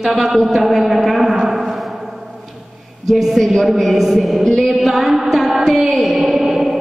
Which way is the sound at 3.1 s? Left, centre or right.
Centre.